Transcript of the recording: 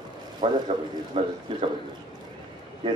Της παλιάς κατοχής, της ναζιστικής κατοχής. Και